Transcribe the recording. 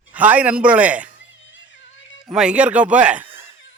Hi நண்பர்களே, அம்மா எங்கே இருக்கோம் இப்போ?